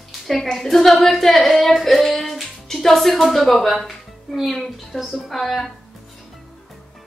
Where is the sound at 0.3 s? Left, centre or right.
Centre.